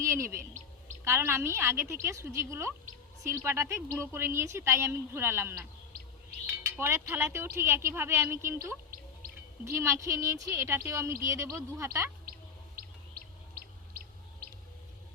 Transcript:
ঘুরিয়ে নেবেন, কারণ আমি আগে থেকে সুজিগুলো শিলপাটাতে গুঁড়ো করে নিয়েছি, তাই আমি ঘোরালাম না। পরের থালাতেও ঠিক একইভাবে আমি কিন্তু ঘি মাখিয়ে নিয়েছি, এটাতেও আমি দিয়ে দেব দু হাতা।